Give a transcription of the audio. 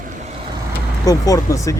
Комфортно сидіння.